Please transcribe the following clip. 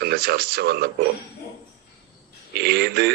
എന്ന ചർച്ച വന്നപ്പോ ഏത്